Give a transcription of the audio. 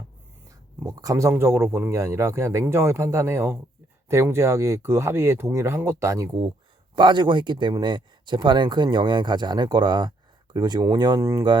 뭐 감성적으로 보는 게 아니라 그냥 냉정하게 판단해요. 대웅제약이 그 합의에 동의를 한 것도 아니고 빠지고 했기 때문에 재판엔 큰 영향이 가지 않을 거라. 그리고 지금 5년간